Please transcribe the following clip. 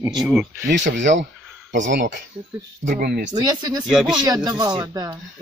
Чего? Миша взял позвонок в другом месте. Ну я сегодня с любовью отдавала, да.